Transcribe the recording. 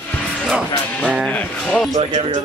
Yeah. Like every other.